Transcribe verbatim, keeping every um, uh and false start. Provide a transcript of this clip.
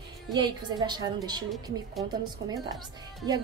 E aí, o que vocês acharam deste look? Me conta nos comentários. E agora